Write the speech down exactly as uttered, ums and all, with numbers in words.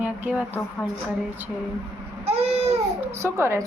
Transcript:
કેવા તોફાન કરે છે. શું કરે?